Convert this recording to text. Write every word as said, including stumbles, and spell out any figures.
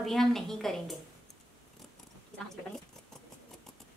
अभी हम नहीं करेंगे।